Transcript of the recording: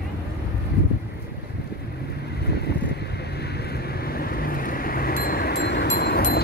(no speech)